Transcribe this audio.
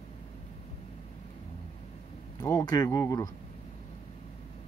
OK Google。